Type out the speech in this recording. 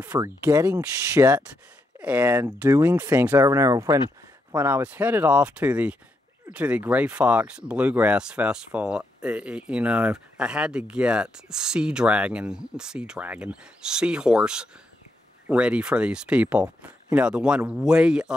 Forgetting shit and doing things over and over. When I was headed off to the Grayfox Bluegrass Festival, you know, I had to get Seahorse ready for these people. You know, the one way